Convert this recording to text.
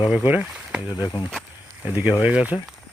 এভাবে করে এই যে দেখুন এদিকে হয়ে গেছে।